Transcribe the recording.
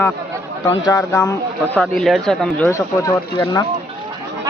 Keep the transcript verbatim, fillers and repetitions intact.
ત્રણ ચાર ગામ પ્રસાદી લે છે, તમે જોઈ શકો છો અત્યારના.